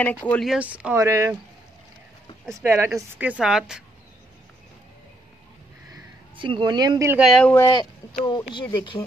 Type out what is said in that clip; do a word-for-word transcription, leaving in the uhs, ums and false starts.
मैंने कोलियस और अस्पैरागस के साथ सिंगोनियम भी लगाया हुआ है। तो ये देखें।